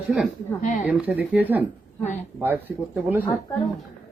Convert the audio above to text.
ছিলেন? হ্যাঁ। এমসে দেখিয়েছেন? হ্যাঁ। বায়োপসি করতে বলেছে?